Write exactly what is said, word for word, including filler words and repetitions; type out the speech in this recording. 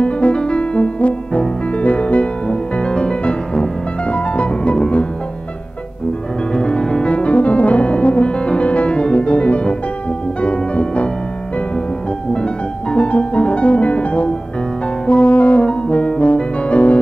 (no speech)